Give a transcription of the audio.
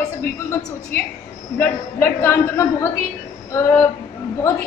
ऐसा बिल्कुल मत सोचिए। ब्लड दान करना बहुत ही।